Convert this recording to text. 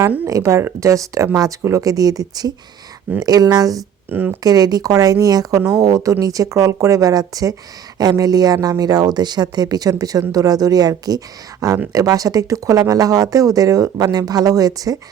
এবার জাস্ট মাছগুলোকে দিয়ে দিচ্ছি। এলনাজকে রেডি করাইনি এখনও, ও তো নিচে ক্রল করে বেড়াচ্ছে। অ্যামেলিয়া, নামিরা ওদের সাথে পিছন পিছন দৌড়াদৌড়ি আর কি। বাসাটা একটু খোলামেলা হওয়াতে ওদেরও মানে ভালো হয়েছে।